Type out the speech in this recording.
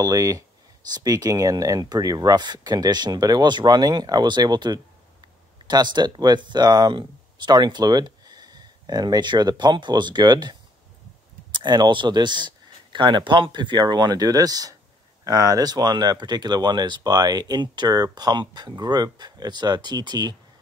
Speaking in pretty rough condition, but it was running. I was able to test it with starting fluid and made sure the pump was good. And also this kind of pump, if you ever want to do this. This one particular one is by Interpump Group. It's a TT.